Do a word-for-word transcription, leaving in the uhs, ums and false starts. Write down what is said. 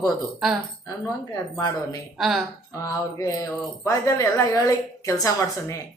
ಹಾ ಅನ್ನುವಂಗೆ ಅದು ಮಾಡೋನಿ. ಹಾ. ಅವ್ರಿಗೆ ಉಪಾಯದಲ್ಲಿ ಎಲ್ಲ ಹೇಳಿ ಕೆಲಸ ಮಾಡ್ಸೋನಿ.